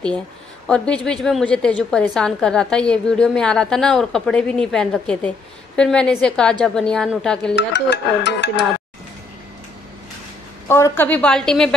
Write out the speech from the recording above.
है। और बीच बीच में मुझे तेजू परेशान कर रहा था, ये वीडियो में आ रहा था ना, और कपड़े भी नहीं पहन रखे थे। फिर मैंने इसे कहा जब बनियान उठा के लिया तो, और वो पिना। और कभी बाल्टी में।